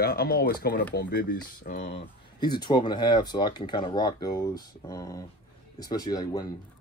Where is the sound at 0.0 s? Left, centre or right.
Left.